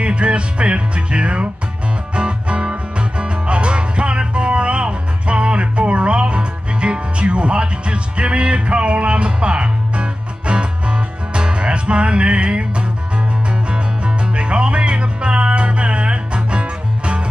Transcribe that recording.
Dressed fit to kill. I work 24 hours, 24 hours. You get too hot, you just give me a call. I'm the fireman. That's my name. They call me the fireman.